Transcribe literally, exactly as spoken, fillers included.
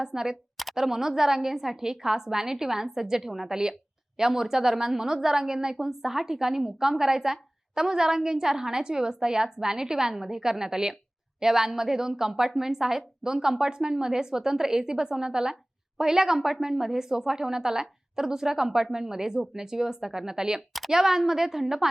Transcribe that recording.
असणार आहेत. तर मनोज जरांगेंसाठी खास व्हॅनिटी व्हॅन सज्ज ठेवण्यात आली आहे. या मोर्चा दरम्यान मनोज जरांगेंना एकूण सहा ठिकाणी मुक्काम करायचा आहे. त्यामुळे जरांगेंच्या राहण्याची व्यवस्था याच व्हॅनिटी व्हॅनमध्ये करण्यात आली आहे. या व्हॅनमध्ये दोन कंपार्टमेंट्स आहेत. दोन कंपार्टमेंटमध्ये स्वतंत्र एसी बसवण्यात आलाय. पहिल्या कंपार्टमेंटमध्ये सोफा ठेवण्यात आलाय, तर दुसऱ्या कंपार्टमेंटमध्ये झोपण्याची व्यवस्था करण्यात आली आहे. या व्हॅनमध्ये थंड पाणी.